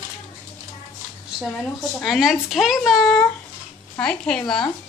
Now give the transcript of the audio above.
And that's Kayla. Hi, Kayla.